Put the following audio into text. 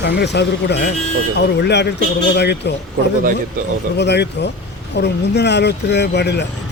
ಕಾಂಗ್ರೆಸ್ ಆದರೂ ಕೂಡ ಅವರು ಒಳ್ಳೆ ಆಡಳಿತ ಕೊಡ್ಬೋದಾಗಿತ್ತು. ಕೊಡ್ಬೋದಾಗಿತ್ತು, ಹೌದು. ಕೊಡ್ಬೋದಾಗಿತ್ತು. ಅವರು ಮುಂದಿನ ಆಲೋಚನೆ ಮಾಡಿಲ್ಲ.